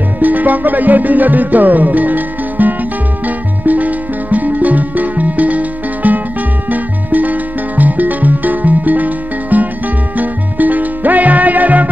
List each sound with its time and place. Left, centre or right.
0.2 s music: right